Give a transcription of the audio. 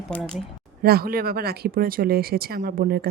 পরাবে। রাহুলের বাবা রাখি পরে চলে এসেছে আমার বোনের কাছে।